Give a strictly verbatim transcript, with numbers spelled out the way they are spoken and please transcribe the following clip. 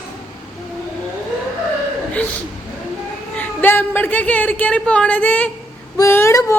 ഇതെമ്പടക്ക കേറി കേറി പോണത്? വീട്.